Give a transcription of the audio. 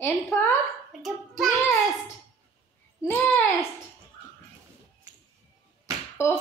N for nest. Nest. O.